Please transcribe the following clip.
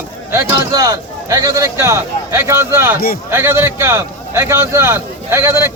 1000, 1001, 1000, 1001, 1000, 1000।